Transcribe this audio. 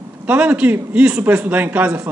Tá vendo que isso para estudar em casa é fantástico?